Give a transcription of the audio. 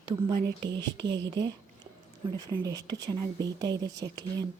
ತುಂಬಾ ಟೇಸ್ಟಿಯಾಗಿದೆ. ನೋಡಿ ಫ್ರೆಂಡ್, ಎಷ್ಟು ಚೆನ್ನಾಗಿ ಬೇಯ್ತಾ ಇದೆ ಚಕ್ಲಿ ಅಂತ.